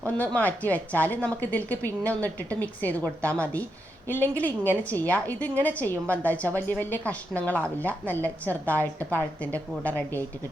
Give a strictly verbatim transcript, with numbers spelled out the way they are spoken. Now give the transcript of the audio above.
ഒന്ന് മാറ്റി വെച്ചാൽ നമുക്കിതിലേക്ക് പിന്നെ ഒന്ന് ഇട്ടിട്ട് മിക്സ് ചെയ്ത് കൊടുത്താൽ മതി. ഇല്ലെങ്കിൽ ഇങ്ങനെ ചെയ്യുക. ഇതിങ്ങനെ ചെയ്യുമ്പോൾ എന്താ വെച്ചാൽ വലിയ വലിയ കഷ്ണങ്ങളാവില്ല, നല്ല ചെറുതായിട്ട് പഴത്തിന്റെ കൂടെ റെഡി ആയിട്ട് കിട്ടും.